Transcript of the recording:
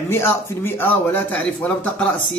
100% ولا تعرف ولم تقرأ.